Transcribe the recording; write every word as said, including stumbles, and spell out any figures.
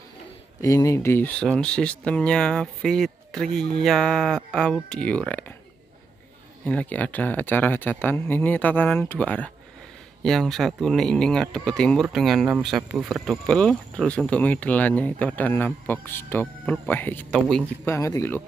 Ini di sound sistemnya Fitria Audio rek. Ini lagi ada acara hajatan. Ini tatanan dua arah. Yang satu nih ini ngadep ke timur dengan enam subwoofer double. Terus untuk middle-nya itu ada enam box double. Wah, tinggi banget iki lho.